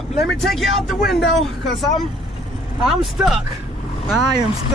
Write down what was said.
Let me take you out the window, cause I'm stuck. I am stuck.